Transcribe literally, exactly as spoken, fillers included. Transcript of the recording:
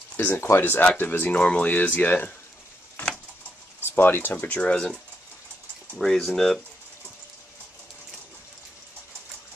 Isn't quite as active as he normally is yet. His body temperature hasn't raised up.